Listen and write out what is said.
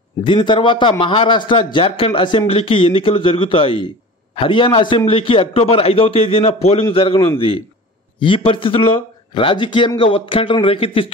దీని తర్వాత మహారాష్ట్ర, జార్ఖండ్ అసెంబ్లీకి ఎన్నికలు జరుగుతాయి. హర్యానా అసెంబ్లీకి అక్టోబర్ 5వ తేదీన పోలింగ్ జరగనుంది. ఈ పరిస్థితుల్లో రాజకీయంగా ఉత్కంఠను రేకెత్తిస్తూ.